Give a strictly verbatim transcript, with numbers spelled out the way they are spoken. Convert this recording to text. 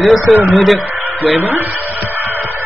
Video estuvo muy de hueva.